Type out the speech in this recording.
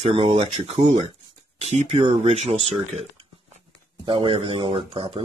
Thermoelectric cooler. Keep your original circuit. That way everything will work properly.